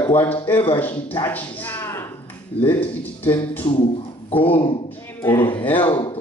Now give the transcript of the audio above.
Whatever she touches, let it turn to gold or health.